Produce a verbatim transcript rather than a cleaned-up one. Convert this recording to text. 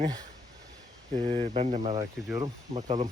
E, ben de merak ediyorum. Bakalım.